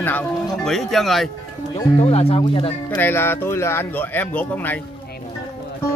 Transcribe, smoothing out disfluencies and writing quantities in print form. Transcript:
Nào cũng không quỷ hết trơn rồi. Chú là sao của gia đình? Cái này là tôi là anh ruột, em ruột ông này. Em.